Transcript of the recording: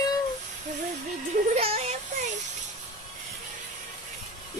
Nabibidyo mo na kaya pa eh.